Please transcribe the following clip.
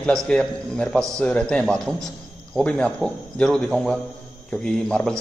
Class के मेरे पास रहते हैं बाथरूम्स, वो भी मैं आपको ज़रूर दिखाऊंगा, क्योंकि मार्बल।